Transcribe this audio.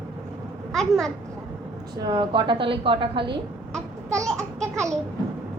8 মাত্রা। কটা তালে কটা খালি? একটা তালে একটা খালি।